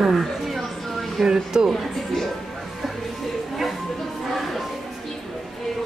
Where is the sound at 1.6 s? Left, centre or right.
Centre.